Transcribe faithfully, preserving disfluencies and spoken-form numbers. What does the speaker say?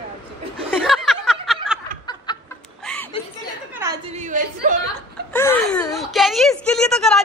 इसके लिए तो कराची भी यू एस कह रही है इसके लिए तो कराची।